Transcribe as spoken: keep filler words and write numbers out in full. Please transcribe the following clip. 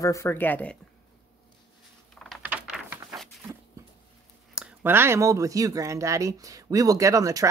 Forget it. When I am old with you, Granddaddy, we will get on the